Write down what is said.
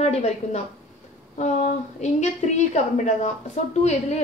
வரைக்கும் தான். இங்கே 3க்கு அப்புறமேட்டா தான். ஸோ 2 எதுலேயும்.